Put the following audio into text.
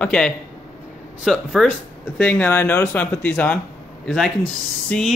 Okay, so first thing that I noticed when I put these on is I can see